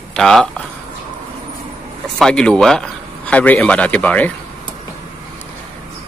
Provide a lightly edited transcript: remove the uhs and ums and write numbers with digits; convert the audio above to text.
ဒါ5 kW hybrid inverter ဖြစ်ပါတယ်။